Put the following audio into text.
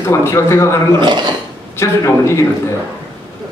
동안 티격태격하는 건 재수 좋으면 이기는데.